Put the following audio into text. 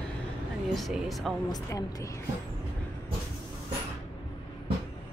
And you see it's almost empty.